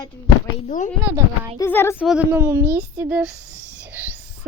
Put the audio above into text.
Я тобі пройду. Ну давай. Ти зараз в одному місці, де.